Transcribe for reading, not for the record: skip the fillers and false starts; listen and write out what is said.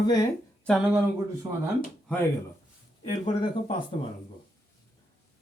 4 নম্বর অঙ্কটির সমাধান হয়ে গেল। এরপরে দেখো 5 নম্বর অঙ্ক।